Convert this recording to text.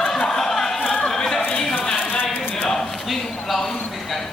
ไม่ใช่จะยิ่งทำงานง่ายขึ้นเลยเหรอ ยิ่งเรายิ่งสนิทกัน